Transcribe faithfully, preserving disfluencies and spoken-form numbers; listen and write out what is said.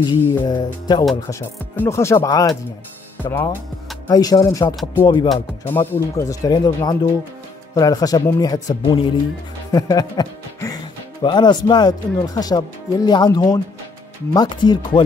يجي تقوى الخشب، انه خشب عادي يعني، تمام. هاي شغله مشان تحطوها ببالكم، مشان ما تقولوا بكره إذا اشترينا من عنده طلع الخشب مو منيح تسبوني الي. فأنا سمعت انه الخشب يلي عندهم ما كتير quality.